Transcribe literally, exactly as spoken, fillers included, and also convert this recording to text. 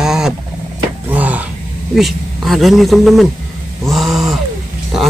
Wah, wih, ada nih teman-teman. Wah, kita